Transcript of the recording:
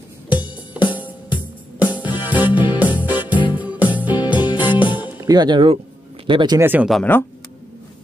ပြီးတော့ကျွန်တော်တို့ level ချင်းတဲ့အဆင့်ကိုသွားမယ်နော်။